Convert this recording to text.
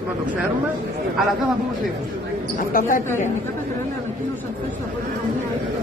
Το ξέρουμε, αλλά δεν θα μπούμε σε ύφεση. Αυτό θα Τα ελληνικά πετρέλαια ανακοίνωσαν χθες το απόγευμα μια έκθεση.